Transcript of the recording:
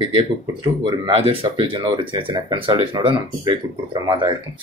Gap up கொடுத்துட்டு ஒரு major supply ஜோனில் ஒரு சின்ன சின்ன கன்சால்டேஷனோட நமக்கு பிரேக் அவுட் கொடுக்குற மாதிரி தான் இருக்கும்.